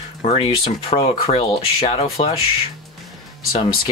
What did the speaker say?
We're going to use some Pro Acryl Shadow Flesh, some